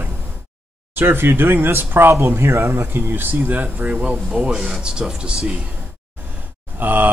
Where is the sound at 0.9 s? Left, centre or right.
Right.